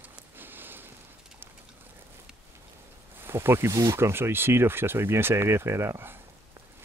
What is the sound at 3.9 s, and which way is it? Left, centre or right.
Speech, right.